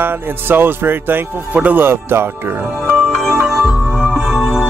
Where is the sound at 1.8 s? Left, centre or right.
Right.